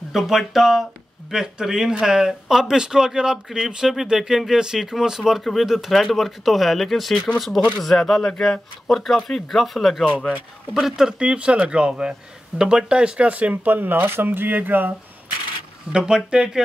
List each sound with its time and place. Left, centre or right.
0.1 s speech: centre
5.4 s speech: centre; by 15.0 s right
15.9 s speech: centre